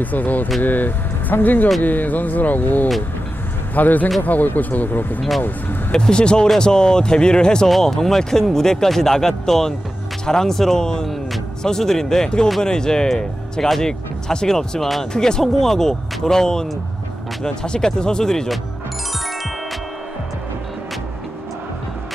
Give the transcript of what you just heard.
있어서 되게 상징적인 선수라고 다들 생각하고 있고 저도 그렇게 생각하고 있습니다. FC 서울에서 데뷔를 해서 정말 큰 무대까지 나갔던 자랑스러운 선수들인데, 어떻게 보면은 이제 제가 아직 자식은 없지만 크게 성공하고 돌아온 그런 자식 같은 선수들이죠.